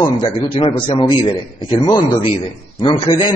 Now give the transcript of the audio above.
Che tutti noi possiamo vivere e che il mondo vive, non credendo.